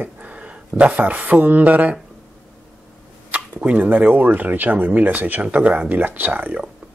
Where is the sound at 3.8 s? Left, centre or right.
Right.